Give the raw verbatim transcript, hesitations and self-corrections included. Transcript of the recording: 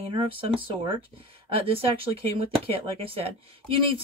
Of some sort. Uh, this actually came with the kit, like I said. You need